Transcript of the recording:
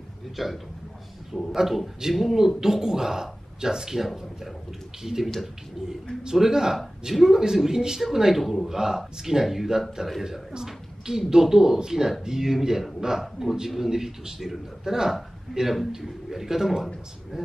出ちゃうと思います。そう。あと自分のどこがじゃあ好きなのかみたいなことを聞いてみたときに、それが自分が別に売りにしたくないところが好きな理由だったら嫌じゃないですか。好き度と好きな理由みたいなのがこう自分でフィットしてるんだったら選ぶっていうやり方もありますよね。